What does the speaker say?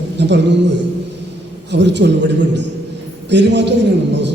ഞാൻ പറഞ്ഞു വന്നത്, അവർ ചൊൽവടിവുണ്ട്. പെരുമാറ്റം എങ്ങനെയാണ്?